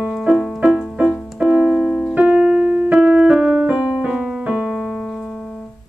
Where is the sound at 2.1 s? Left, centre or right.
Right.